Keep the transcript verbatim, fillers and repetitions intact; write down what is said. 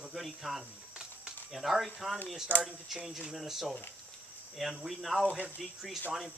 A good economy. And our economy is starting to change in Minnesota. And we now have decreased unemployment.